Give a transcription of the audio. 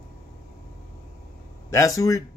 That's who.